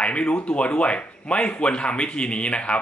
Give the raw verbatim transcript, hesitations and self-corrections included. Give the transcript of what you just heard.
ไม่รู้ตัวด้วย ไม่ควรทำวิธีนี้นะครับ